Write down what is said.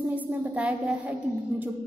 इसमें बताया गया है कि जो